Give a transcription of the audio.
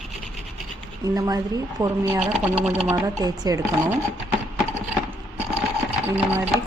இந்த மாதிரி பொறுமையாக தான் கொஞ்சம் கொஞ்சமாக தான் தேய்ச்சி எடுக்கணும். இந்த மாதிரி.